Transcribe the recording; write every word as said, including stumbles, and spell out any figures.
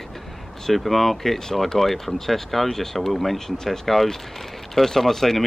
supermarkets. I got it from Tesco's. Yes, I will mention Tesco's. First time I've seen them.